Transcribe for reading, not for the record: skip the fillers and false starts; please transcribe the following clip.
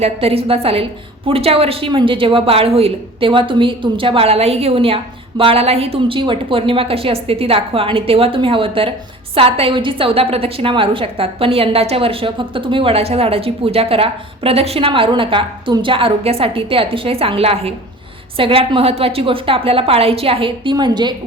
तरीसुद्धा चालेल. पुढच्या वर्षी म्हणजे जेव्हा बाळ होईल तेव्हा तुम्ही तुमच्या बाळालाही घेऊन या, बाळालाही तुमची वटपौर्णिमा कशी असते ती दाखवा आणि तेव्हा तुम्ही हवं तर 7 ऐवजी 14 प्रदक्षिणा मारू शकतात. पण यंदाच्या वर्ष फक्त तुम्ही वडाच्या झाडाची पूजा करा, प्रदक्षिणा मारू नका. तुमच्या आरोग्यासाठी ते अतिशय चांगलं आहे. सगळ्यात महत्त्वाची गोष्ट आपल्याला पाळायची आहे ती म्हणजे.